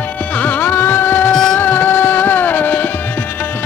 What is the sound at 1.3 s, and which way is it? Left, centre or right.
Music, centre.